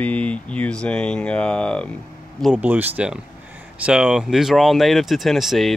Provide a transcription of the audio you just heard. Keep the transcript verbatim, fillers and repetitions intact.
Be using um, little bluestem. So these are all native to Tennessee.